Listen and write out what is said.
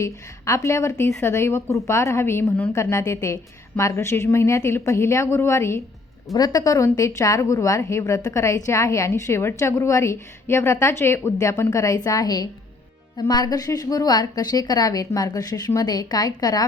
आपल्यावरती सदैव कृपा राहावी म्हणून करण्यात येते. मार्गशीर्ष महिन्यातील पहिल्या गुरुवारी व्रत करून ते 4 गुरुवार हे व्रत करायचे आहे आणि शेवटच्या गुरुवारी या व्रताचे उद्यापन करायचं आहे. मार्गशीर्ष गुरुवार कसे करावेत, मार्गशीर्षमध्ये काय करावे?